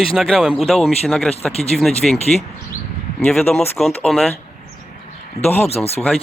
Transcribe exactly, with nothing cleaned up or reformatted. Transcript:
Kiedyś nagrałem, udało mi się nagrać takie dziwne dźwięki. Nie wiadomo, skąd one dochodzą, słuchajcie.